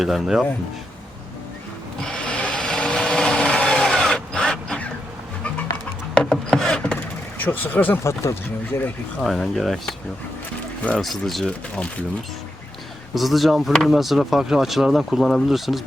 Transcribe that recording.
Şeylerinde yapmış. Çok sıkarsan patlatır yani gerek yok. Aynen, gerek yok. Ve ısıtıcı ampulümüz. Isıtıcı ampulünü mesela farklı açılardan kullanabilirsiniz.